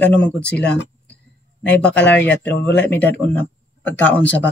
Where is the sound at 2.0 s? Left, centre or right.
Left.